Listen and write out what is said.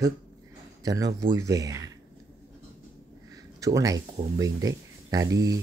Thức cho nó vui vẻ. Chỗ này của mình đấy là đi.